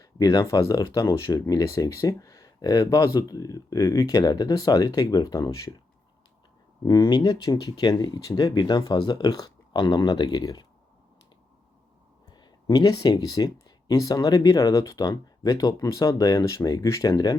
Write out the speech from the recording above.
Birden fazla ırktan oluşuyor millet sevgisi. Bazı ülkelerde de sadece tek bir ırktan oluşuyor. Millet çünkü kendi içinde birden fazla ırk anlamına da geliyor. Millet sevgisi insanları bir arada tutan ve toplumsal dayanışmayı güçlendiren.